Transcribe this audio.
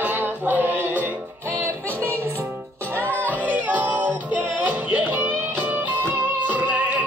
Everything's A-okay. Yeah.